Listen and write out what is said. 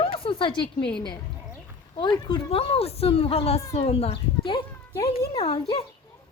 Musun saç ekmeğini? Oy kurban olsun halası ona. Gel, gel yine al gel.